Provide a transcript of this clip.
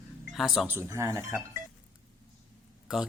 5205 นะครับ ก็